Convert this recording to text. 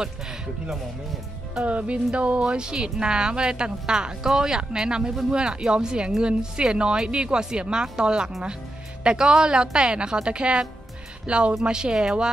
จุดที่เรามองไม่เห็น บินโดรนฉีดน้ำอะไรต่างๆ ก็อยากแนะนำให้เพื่อนๆอะยอมเสียเงินเสียน้อยดีกว่าเสียมากตอนหลังนะ แต่ก็แล้วแต่นะคะ แต่แค่ เรามาแชร์ว่า